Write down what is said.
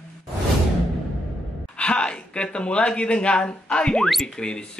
Hai, ketemu lagi dengan Aidil Fikrie di